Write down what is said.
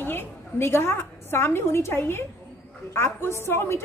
निगाह सामने होनी चाहिए। आपको 100 मीटर।